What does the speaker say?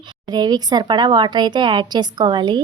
గ్రేవీకి సరిపడా వాటర్ అయితే యాడ్ చేసుకోవాలి.